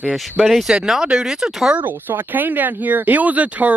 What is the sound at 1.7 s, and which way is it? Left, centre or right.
Speech, right.